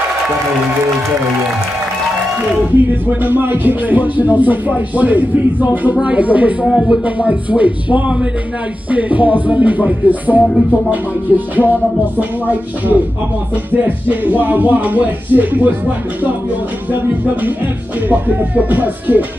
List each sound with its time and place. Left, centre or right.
3.2 s speech: right
6.6 s speech: centre
7.2 s speech: right
18.0 s speech: right